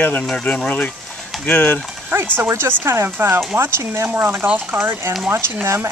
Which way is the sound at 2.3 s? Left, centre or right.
Right.